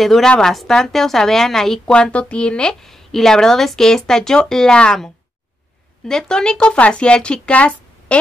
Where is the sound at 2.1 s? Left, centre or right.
Left.